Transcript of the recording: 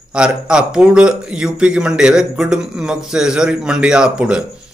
और हापुड़ यूपी की मंडी है, गुड मुक्तेश्वर मंडी हापुड़।